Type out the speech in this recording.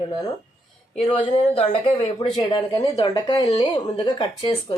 ఈరోజు నేను దొండకాయ వేపుడు చేయడానికని దొండకాయల్ని ముందుగా కట్ చేసుకుని.